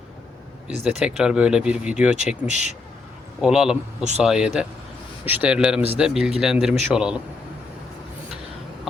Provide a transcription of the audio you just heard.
Biz de tekrar böyle bir video çekmiş olalım bu sayede. Müşterilerimizi de bilgilendirmiş olalım.